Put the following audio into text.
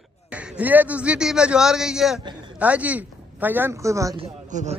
ये दूसरी टीम है जो हार गई है। हाँ जी भाईजान, कोई बात नहीं, कोई बात।